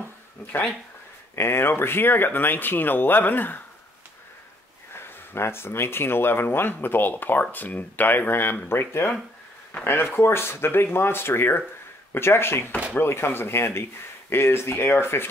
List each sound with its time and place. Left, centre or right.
1.3 s speech: left
4.9 s speech: left